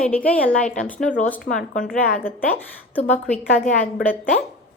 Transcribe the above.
ಸೈಡಿಗೆ ಎಲ್ಲ ಐಟಮ್ಸ್ನು ರೋಸ್ಟ್ ಮಾಡಿಕೊಂಡ್ರೆ ಆಗುತ್ತೆ, ತುಂಬ ಕ್ವಿಕ್ಕಾಗೆ ಆಗಿಬಿಡುತ್ತೆ.